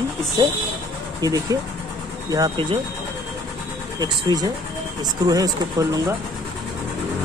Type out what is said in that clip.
इससे ये देखिए यहाँ पे जो एक स्विच है, स्क्रू है, उसको खोल लूँगा।